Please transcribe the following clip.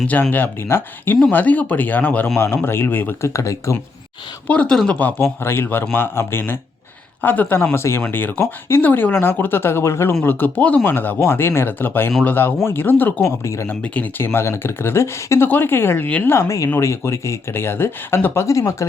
செஞ்சாங்க அப்படின்னா இன்னும் அதிகப்படியான வருமானம் ரயில்வேவுக்கு கிடைக்கும். பொறுத்திருந்து பார்ப்போம் ரயில் வருமா அப்படின்னு. அதைத்தான் நம்ம செய்ய வேண்டியிருக்கும். இந்த வீடியோவில் நான் கொடுத்த தகவல்கள் உங்களுக்கு போதுமானதாகவும் அதே நேரத்தில் பயனுள்ளதாகவும் இருந்திருக்கும் அப்படிங்கிற நம்பிக்கை நிச்சயமாக எனக்கு இருக்கிறது. இந்த கோரிக்கைகள் எல்லாமே என்னுடைய கோரிக்கை கிடையாது. அந்த பகுதி மக்களை.